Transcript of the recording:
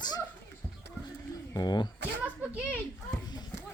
О. Діма, спокій!